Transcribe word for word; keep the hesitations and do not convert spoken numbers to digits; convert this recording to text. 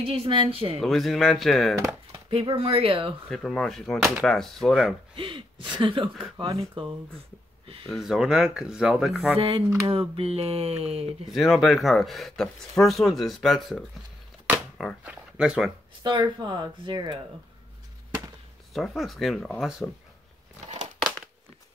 Luigi's Mansion. Luigi's Mansion. Paper Mario. Paper Mario, she's going too fast. Slow down. Xeno Chronicles. Zona? Zelda Chronicles? Xenoblade. Xenoblade Chronicles. The first one's expensive. Alright, next one. Star Fox Zero. Star Fox games are awesome.